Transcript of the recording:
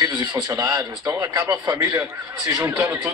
Filhos e funcionários, então acaba a família se juntando tudo.